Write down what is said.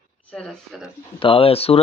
સરસ સરસ. તો હવે સુરત.